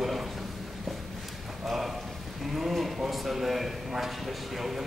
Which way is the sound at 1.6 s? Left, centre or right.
Centre.